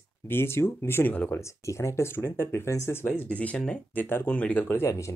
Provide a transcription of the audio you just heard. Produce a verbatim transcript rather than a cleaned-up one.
BHU ভীষণই ভালো college. এখানে একটা স্টুডেন্ট তার preferences wise decision নেয় যে তার কোন মেডিকেল কলেজে অ্যাডমিশন।